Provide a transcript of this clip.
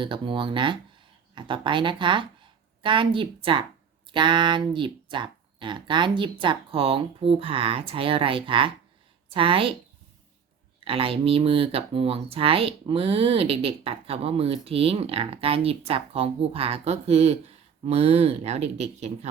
กับงวงนะ ต่อไปนะคะ การหยิบจับ การหยิบจับ การหยิบจับของภูผาใช้อะไรคะ ใช้ อะไรมีมือกับงวงใช้มือเด็กๆ ตัดคำว่ามือทิ้งการหยิบจับของภูผาก็คือมือแล้วเด็กๆเขียนคำ